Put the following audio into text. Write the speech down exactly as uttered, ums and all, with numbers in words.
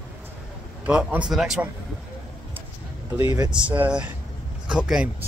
But on to the next one. I believe it's uh, a cup game.